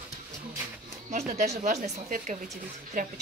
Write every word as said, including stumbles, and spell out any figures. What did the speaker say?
Можно даже влажной салфеткой вытереть, тряпочкой.